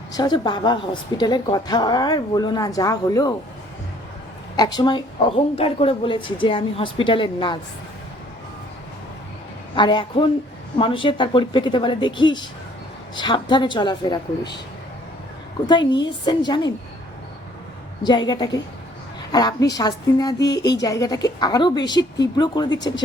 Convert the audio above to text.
সে বলছে, বাবা হসপিটালের কথা আর বলো না, যা হলো। একসময় অহংকার করে বলেছি যে আমি হসপিটালের নার্স, আর এখন মানুষের তার পরিপ্রেক্ষিতে বলে দেখিস সাবধানে চলাফেরা করিস। কোথায় নিয়ে এসছেন জানেন জায়গাটাকে? আর আপনি শাস্তি না দিয়ে এই জায়গাটাকে আরও বেশি তীব্র করে দিচ্ছেন।